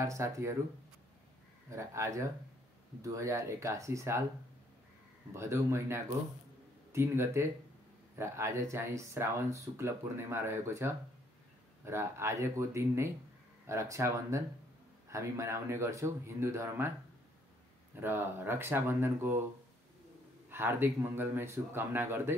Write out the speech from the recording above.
साथीहरू, र आज 2081 साल भदौ महिनाको 3 गते र आज चाहिँ श्रावण शुक्ल पूर्णिमा रहेको छ र आजको दिन नै रक्षाबन्धन हामी मनाउने गर्छौँ हिन्दू धर्ममा। र रक्षाबन्धनको हार्दिक मङ्गलमय शुभकामना गर्दै।